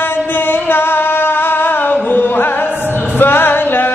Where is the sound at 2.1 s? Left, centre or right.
Left.